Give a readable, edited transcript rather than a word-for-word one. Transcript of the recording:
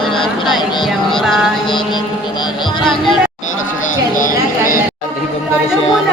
దీపం దర్శయామి.